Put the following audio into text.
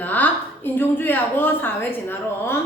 인종주의하고 사회진화론.